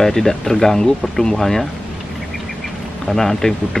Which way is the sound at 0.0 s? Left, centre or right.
Centre.